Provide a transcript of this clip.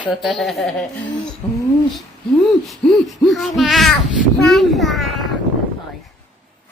Thôi nào, bye bye. Thôi.